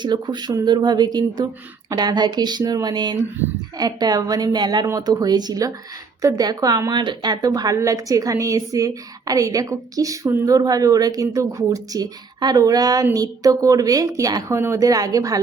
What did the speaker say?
খুব সুন্দরভাবে কিন্তু রাধাকৃষ্ণর মানে একটা মানে মেলার মতো হয়েছিল। তো দেখো আমার এত ভালো লাগছে এখানে এসে। আর এই দেখো কি সুন্দরভাবে ওরা কিন্তু ঘুরছে, আর ওরা নৃত্য করবে কি এখন ওদের আগে ভালো।